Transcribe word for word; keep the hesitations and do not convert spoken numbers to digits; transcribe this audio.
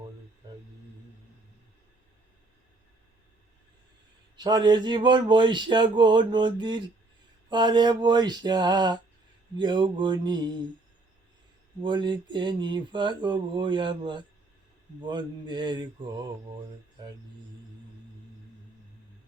খানি। সারে জীবন বৈশা গো নদীর পারে বৈশা ঢেউগনি, বলিতে নি পারো গো আমার বন্ধের খবর খানি।